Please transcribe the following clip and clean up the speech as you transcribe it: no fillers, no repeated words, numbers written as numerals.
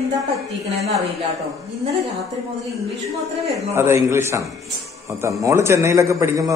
എന്താ പറ്റിക്കണേന്ന് അറിയില്ല കേട്ടോ. ഇന്നലെ രാത്രി മുതൽ ഇംഗ്ലീഷ് മാത്രമേ വരുന്നുള്ളൂ. അതെ, ഇംഗ്ലീഷാണ് മൊത്തം. മോള് ചെന്നൈയിലൊക്കെ പഠിക്കുമ്പോൾ.